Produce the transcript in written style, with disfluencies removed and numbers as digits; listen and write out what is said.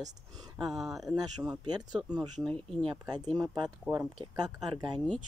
Нашему перцу нужны и необходимы подкормки, как органические.